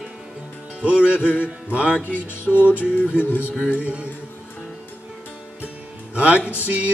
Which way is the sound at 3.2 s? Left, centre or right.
Left.